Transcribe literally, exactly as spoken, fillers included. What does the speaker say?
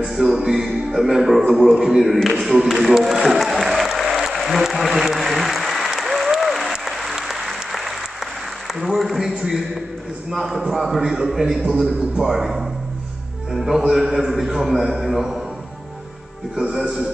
Still be a member of the world community and still be a global citizen. No contradiction. So the word patriot is not the property of any political party. And don't let it ever become that, you know, because that's just